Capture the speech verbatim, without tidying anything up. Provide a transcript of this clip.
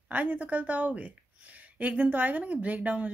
आज नहीं तो कल तो आओगे, एक दिन तो आएगा ना कि ब्रेक डाउन हो।